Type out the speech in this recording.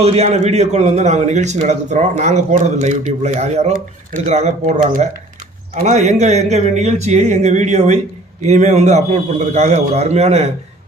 பகுதியான வீடியோக்கள் வந்து நாங்கள் நிகழ்ச்சி நடத்துகிறோம். நாங்கள் போடுறதில்லை யூடியூப்பில், யார் யாரோ எடுக்கிறாங்க, போடுறாங்க. ஆனால் எங்கள் நிகழ்ச்சியை, எங்கள் வீடியோவை இனிமேல் வந்து அப்லோட் பண்ணுறதுக்காக ஒரு அருமையான